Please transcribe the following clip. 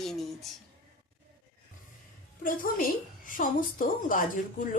নিয়েছি। প্রথমেই সমস্ত গাজরগুলো।